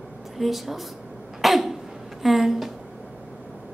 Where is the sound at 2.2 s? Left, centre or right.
Centre.